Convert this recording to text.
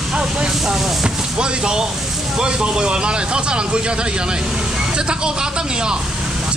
啊有鲑鱼头无？鲑鱼头，鲑鱼头卖完啦呢，透早人规家太伊呢。这读乌打转去哦。